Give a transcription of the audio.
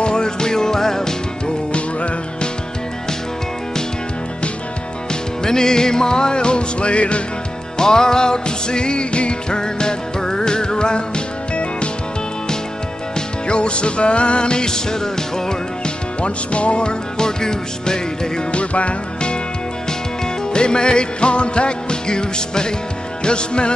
Boys, we'll have to go around. Many miles later, far out to sea, he turned that bird around. Joseph and he set a course once more for Goose Bay they were bound. They made contact with Goose Bay just minutes.